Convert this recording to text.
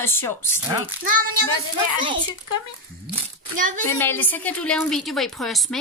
Sjovt slik. Nå, men jeg vil Hvad er det der? Er det tyggegummi? Jeg vil Men Malle, så kan du lave en video, hvor I prøver at smage.